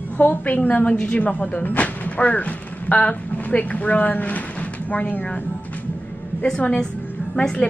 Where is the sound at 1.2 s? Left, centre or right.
Left.